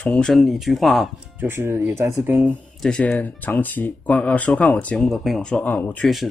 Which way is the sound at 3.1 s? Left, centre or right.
Left.